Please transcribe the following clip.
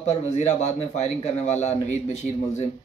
पर वज़ीराबाद में फायरिंग करने वाला नवीद बशीर मुलजिम।